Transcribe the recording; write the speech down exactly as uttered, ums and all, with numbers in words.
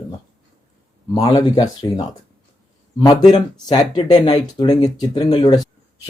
മാളവിക ശ്രീനാഥ്. മധുരം, Saturday night തുടങ്ങിയ ചിത്രങ്ങളിലൂടെ.